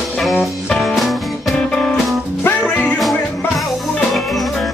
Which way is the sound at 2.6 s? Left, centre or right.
Centre.